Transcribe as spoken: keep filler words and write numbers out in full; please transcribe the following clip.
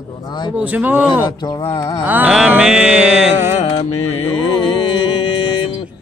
ברוך שמו. אמן. אמן.